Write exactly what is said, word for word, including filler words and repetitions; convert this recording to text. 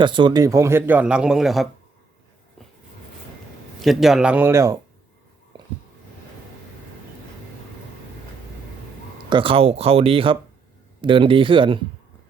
สูตรนี้ผมเฮ็ดย้อนหลังมึงแล้วครับ เฮ็ดย้อนหลังมึงแล้ว ก็เข้าเข้าดีครับ เดินดีขึ้น